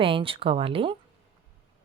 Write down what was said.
వేయించుకోవాలి.